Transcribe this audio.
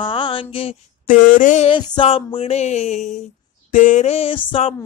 तेरे सामने, तेरे सामने।